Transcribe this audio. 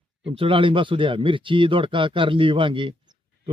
तुमचं डाळिंब असू द्या, मिरची, दोडका, कारली, वांगी.